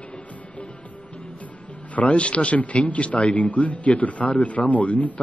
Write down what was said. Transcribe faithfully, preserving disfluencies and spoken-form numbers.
Fræðsla sem tengist æfingu getur farið fram á undan.